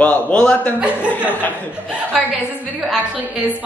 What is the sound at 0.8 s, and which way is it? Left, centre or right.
Speech, right.